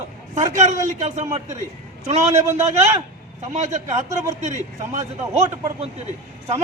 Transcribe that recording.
ಸರ್ಕಾರದಲ್ಲಿ ಕೆಲಸ ಮಾಡ್ತೀರಿ. ಚುನಾವಣೆ ಬಂದಾಗ ಸಮಾಜಕ್ಕೆ ಹತ್ರ ಬರ್ತೀರಿ, ಸಮಾಜದ ಓಟ್ ಪಡ್ಕೊಂತೀರಿ.